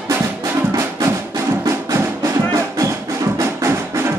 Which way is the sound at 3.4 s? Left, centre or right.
Right.